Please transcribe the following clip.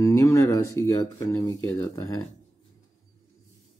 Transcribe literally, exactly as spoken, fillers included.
निम्न राशि ज्ञात करने में किया जाता है।